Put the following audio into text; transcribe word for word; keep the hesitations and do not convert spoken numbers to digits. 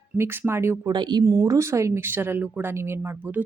Mix ಮಾಡಿಯೂ ಕೂಡ ಈ ಮೂರು ಸಾಯಿಲ್ ಮಿಕ್ಸ್ಚರಲ್ಲೂ ಕೂಡ ನೀವೇನು ಮಾಡ್ಬೋದು.